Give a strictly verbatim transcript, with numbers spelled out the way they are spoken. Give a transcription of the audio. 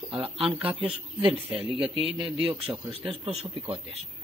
Αλλά αν κάποιος δεν θέλει, γιατί είναι δύο ξεχωριστές προσωπικότητες.